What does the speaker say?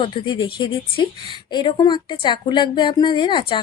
পদ্ধতি দেখিয়ে দিচ্ছি। এইরকম একটা চাকু লাগবে আপনাদের, আর।